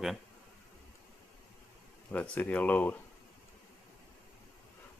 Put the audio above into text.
Again. Let Cydia load.